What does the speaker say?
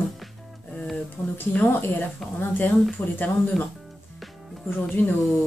pour nos clients et à la fois en interne pour les talents de demain. Donc aujourd'hui, nos